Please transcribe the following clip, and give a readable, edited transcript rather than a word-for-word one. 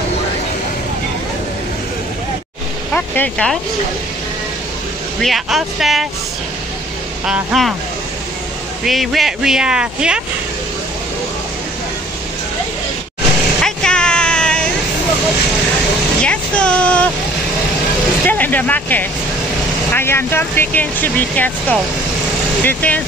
Okay, guys, we are upstairs. We are here. Hi guys. Yes, so still in the market. I am done picking Chibuike stuff. The things.